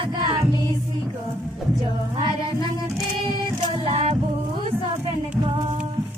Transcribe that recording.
Haga misi ko, johar nangte dola bu soben ko.